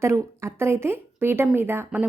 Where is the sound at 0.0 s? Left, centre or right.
Right.